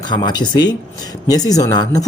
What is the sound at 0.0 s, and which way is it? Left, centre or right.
Speech, centre.